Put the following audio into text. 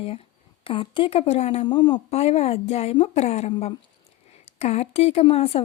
కార్తీక పురాణము 30వ అధ్యాయము ప్రారంభం. కార్తీక మాస.